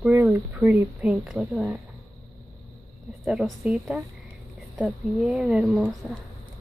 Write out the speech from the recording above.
Really pretty pink, look at that. Esta rosita está bien hermosa.